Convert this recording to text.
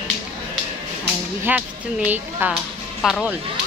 We have to make a parol.